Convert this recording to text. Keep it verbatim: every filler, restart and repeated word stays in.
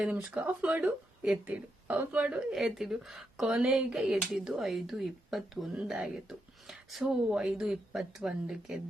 ನಿಮಿಷಕ್ಕೆ ಆಫ್ ಮಾಡು, ಎತ್ತಿಡು, ಆಫ್ ಮಾಡು, ಎತ್ತಿಡು. ಕೊನೆಗೆ ಎದ್ದಿದ್ದು ಐದು ಇಪ್ಪತ್ತೊಂದಾಗಿತ್ತು. ಸೊ ಐದು ಇಪ್ಪತ್ತೊಂದಕ್ಕೆ.